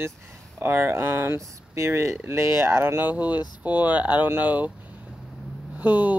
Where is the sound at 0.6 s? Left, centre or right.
Right.